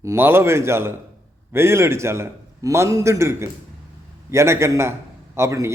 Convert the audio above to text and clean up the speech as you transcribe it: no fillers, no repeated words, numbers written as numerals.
மழை பெஞ்சாலும் வெயில் அடித்தாலும் மந்துண்டு இருக்கும். எனக்கு என்ன அப்படின்னு.